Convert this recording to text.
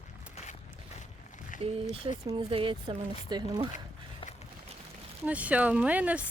І щось, мені здається, ми не встигнемо. Ну що, ми не